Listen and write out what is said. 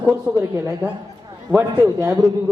Course वगैरे केलाय का? वाटते होते आयब्रो बिब्रो.